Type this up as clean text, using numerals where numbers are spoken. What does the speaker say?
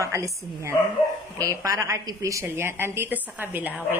Alisin yan. Okay, parang artificial yan. Andito sa kabila, wait.